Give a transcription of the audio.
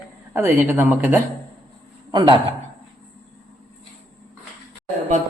അത് കഴിഞ്ഞിട്ട് നമുക്കിത് ഉണ്ടാക്കാം.